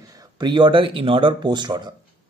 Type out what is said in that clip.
Pre-order, in-order, post-order.